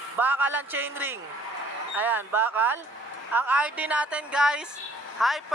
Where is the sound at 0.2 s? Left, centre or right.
Centre.